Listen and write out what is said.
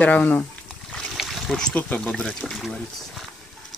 Равно. Хоть что-то ободрать, как говорится.